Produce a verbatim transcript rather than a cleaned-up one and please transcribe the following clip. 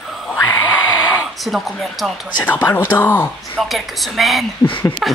Ouais. C'est dans combien de temps, Antoine? C'est dans pas longtemps. C'est dans quelques semaines.